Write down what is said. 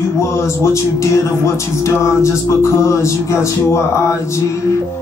You was, what you did, of what you've done, just because you got you a IG.